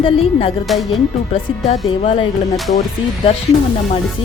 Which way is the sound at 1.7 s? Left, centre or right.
Left.